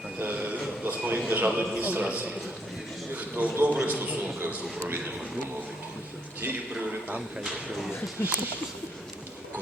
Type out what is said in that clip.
Обласної державної адміністрації. Хто в добрих стосунках з управлінням економіки, ті і пріоритети.